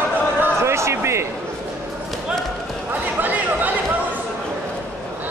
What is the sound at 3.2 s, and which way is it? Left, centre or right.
Chatter, right.